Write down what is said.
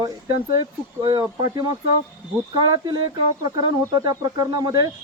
त्यांचं एक पाठीमागचं भूतकाळातील एक प्रकरण होतं. त्या प्रकरणामध्ये.